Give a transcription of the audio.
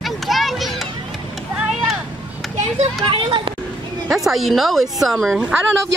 That's how you know it's summer. I don't know if